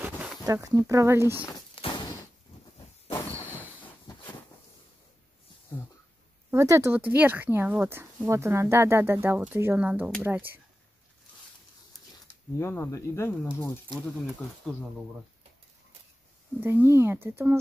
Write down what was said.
Так, не провались. Так. Вот эту вот верхняя, вот. Вот она, да, вот ее надо убрать. Ее надо. И дай мне ножовочку. Вот эту, мне кажется, тоже надо убрать. Да нет, это можно.